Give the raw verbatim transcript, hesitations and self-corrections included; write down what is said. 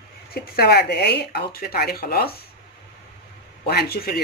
ست سبع دقايق اهو، طفيت عليه خلاص، وهنشوف.